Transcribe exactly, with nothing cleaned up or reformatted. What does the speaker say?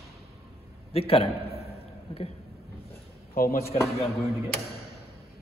The current. Okay, how much current we are going to get.